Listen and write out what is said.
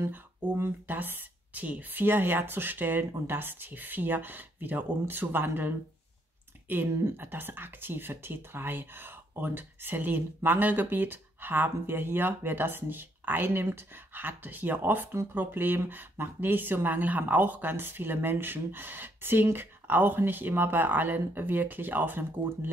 Um das T4 herzustellen und das T4 wieder umzuwandeln in das aktive T3. Und Selenmangelgebiet haben wir hier. Wer das nicht einnimmt, hat hier oft ein Problem. Magnesiummangel haben auch ganz viele Menschen. Zink auch nicht immer bei allen wirklich auf einem guten